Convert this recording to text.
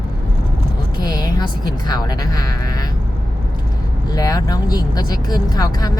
โอเคเฮาสิขึ้นเขาแล้วนะคะ แล้วน้องหญิงก็จะขึ้นเขาข้ามแม่